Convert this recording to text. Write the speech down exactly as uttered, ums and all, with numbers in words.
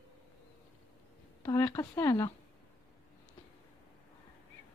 طريقه سهلة.